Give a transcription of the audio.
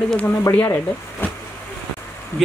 जैसा में बढ़िया रेट है।